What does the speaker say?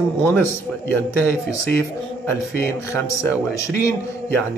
ونصف ينتهي في صيف 2025، يعني.